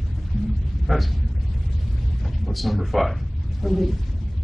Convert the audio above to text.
That's, what's number 5? Relief.